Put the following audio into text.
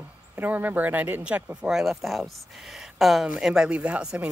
I don't remember, and I didn't check before I left the house. And by leave the house, I mean